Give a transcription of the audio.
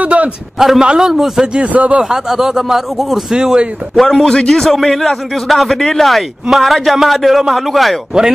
Doonta. Ar macluul Muuse Jiisooba, waxaad adooga maar ugu ursii weyda. War Muuse Jiisow mihinadaas intiisu dhaha fadhii lahay maharaja maha dheelo maha lugaayo. War.